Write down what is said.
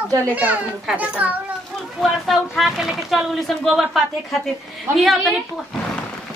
जले का उठा देता। कुल पुआसा उठा के लेके चल उली सन गोबर पाथे खातिर। इहा तनी।